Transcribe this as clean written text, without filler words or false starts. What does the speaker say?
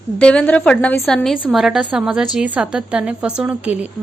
देवेंद्र फडणवीसांनीच मराठा समाजाची सातत्याने फसवणूक केली.